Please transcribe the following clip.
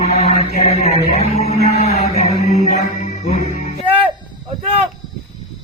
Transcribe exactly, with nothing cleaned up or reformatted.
Yamuna Ganga.